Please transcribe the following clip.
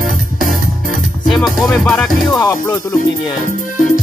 Sé mak komen barak liu, ha'u upload uluk ninia.